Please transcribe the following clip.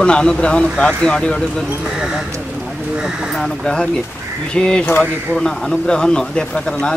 ಪೂರ್ಣ ಅನುಗ್ರಹವನ್ನು ಪ್ರಾಪ್ತಿ ಮಾಡಿ ನಾಗದೇವರ ಪೂರ್ಣ ಅನುಗ್ರಹಕ್ಕೆ ವಿಶೇಷವಾಗಿ ಪೂರ್ಣ ಅನುಗ್ರಹವನ್ನು ಅದೇ ಪ್ರಕಾರ.